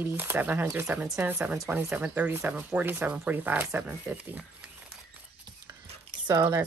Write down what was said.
700, 710, 720, 730, 740, 745, 750. So that's